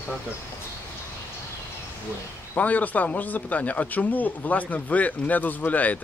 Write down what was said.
Так. Пане Ярославе, можна запитання? А чому, власне, ви не дозволяєте?